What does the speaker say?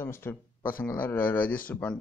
Semester பசங்கள்லாம் register.